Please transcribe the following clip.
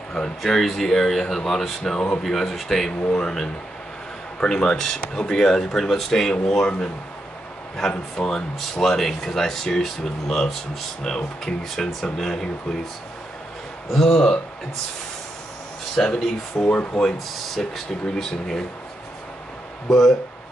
Jersey area has a lot of snow. Hope you guys are staying warm and pretty much hope you guys are pretty much staying warm and having fun sledding, because I seriously would love some snow. Can you send some down here, please? It's 74.6 degrees in here. But